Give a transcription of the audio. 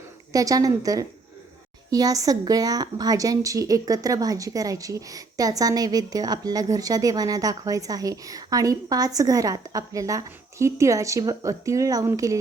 त्याच्यानंतर या सगळ्या भाज्यांची एकत्र भाजी करायची, त्याचा नैवेद्य आपल्याला घरच्या देवांना दाखवायचा आहे आणि 5 घरात आपल्याला ही तीळ लावून केलेली.